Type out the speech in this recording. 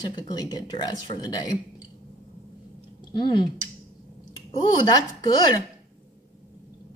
Typically get dressed for the day. Ooh, that's good.